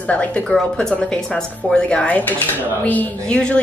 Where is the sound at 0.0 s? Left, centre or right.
Centre.